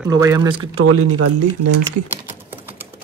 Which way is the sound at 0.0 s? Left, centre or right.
Centre.